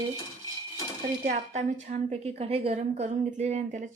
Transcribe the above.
तर इथे आता मी छानपैकी कढई गरम करून घेतलेली आहे आणि त्याला.